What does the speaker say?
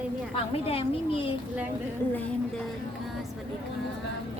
ปากไม่แดงไม่มี แรงเดิน แรงเดินค่ะ สวัสดีค่ะ